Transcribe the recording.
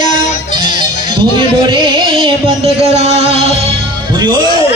दोन्ही डोळे बंद करा. पुरी हो.